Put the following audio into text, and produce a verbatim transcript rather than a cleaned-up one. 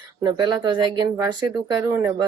ને પહેલાં તો જાગીને વાસીદું કરું ને.